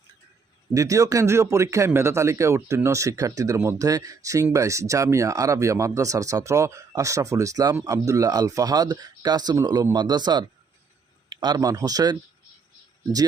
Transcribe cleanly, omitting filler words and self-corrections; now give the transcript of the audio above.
দ্বিতীয় কেন্দ্রীয় পরীক্ষায় মেধা তালিকায় উত্তীর্ণ শিক্ষার্থীদের মধ্যে সিংবাইশ জামিয়া আরাবিয়া মাদ্রাসার ছাত্র আশরাফুল ইসলাম, আবদুল্লাহ আল ফাহাদ, কাসিমুল উলুম মাদ্রাসার আরমান হোসেন,